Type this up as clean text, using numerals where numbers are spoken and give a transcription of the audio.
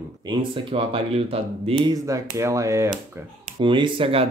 Pensa que o aparelho está desde aquela época. Com esse